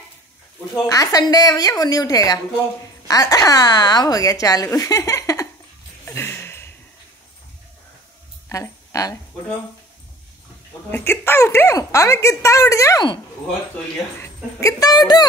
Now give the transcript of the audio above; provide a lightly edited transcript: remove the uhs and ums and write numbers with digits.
उठो। आज संडे है भैया, वो नहीं उठेगा। उठो। हाँ अब हो गया चालू। अरे अरे उठो उठो। कितना उठे अबे, कितना उठ जाऊं, बहुत सो लिया। कितना उठूं?